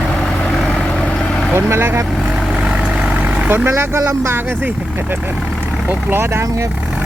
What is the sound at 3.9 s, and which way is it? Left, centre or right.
Speech, right.